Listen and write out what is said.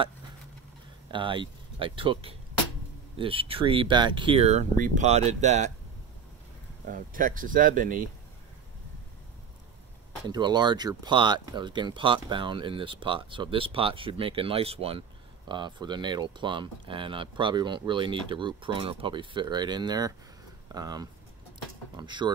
I took this tree back here and repotted that Texas ebony into a larger pot. I was getting pot bound in this pot, so this pot should make a nice one for the Natal plum, and I probably won't really need the root prune. It'll probably fit right in there. I'm sure.